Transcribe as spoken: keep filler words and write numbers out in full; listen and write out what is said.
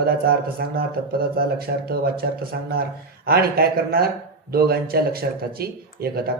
पदाचा अर्थ सांगणार, तत्पदाचा लक्षार्थ वाच्यार्थ सांगणार आणि काय करणार? दोघांच्या लक्षार्थाची एकता.